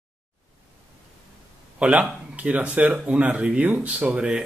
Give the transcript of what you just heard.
Hola, quiero hacer una review sobre